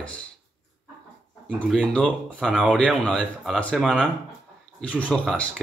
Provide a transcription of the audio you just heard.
Incluyendo zanahoria una vez a la semana y sus hojas, que